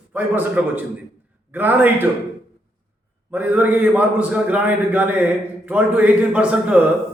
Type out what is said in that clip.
5%లోకి వచ్చింది. గ్రానైట్, మరి ఇదివరకు మార్బుల్స్ కానీ గ్రానైట్ కానీ 12 to 18%